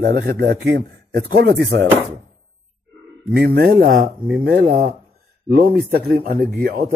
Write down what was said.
ללכת להקים את כל בית ישראל עצמו. ממילא לא מסתכלים, הנגיעות.